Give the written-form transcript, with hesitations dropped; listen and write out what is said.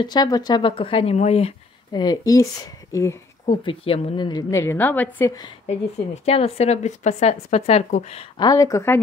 Trzeba, kochani moi, iść i kupić jemu, nie linować się. Ja dzisiaj nie chciała sobie robić spacerku, ale kochani,